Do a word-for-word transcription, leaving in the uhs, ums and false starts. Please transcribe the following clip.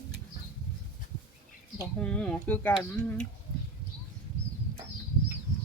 บ่ฮู้คือกัน